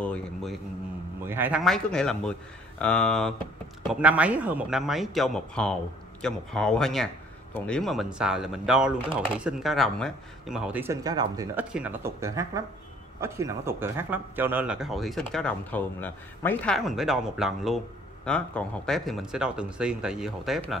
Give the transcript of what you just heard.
10, 12 tháng mấy, có nghĩa là 10 một năm mấy, hơn một năm mấy cho một hồ thôi nha. Còn nếu mà mình xài là mình đo luôn cái hồ thủy sinh cá rồng á, nhưng mà hồ thủy sinh cá rồng thì nó ít khi nào nó tụt pH lắm, ít khi nào nó tụt pH lắm, cho nên là cái hồ thủy sinh cá rồng thường là mấy tháng mình mới đo một lần luôn đó. Còn hồ tép thì mình sẽ đo thường xuyên, tại vì hồ tép là.